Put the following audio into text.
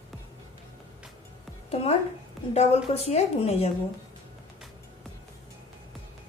তোমার ডাবল ক্রোশিয়ে বুনে যাব।